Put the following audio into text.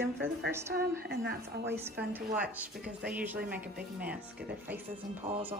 Them for the first time, and that's always fun to watch because they usually make a big mess, get their faces and paws all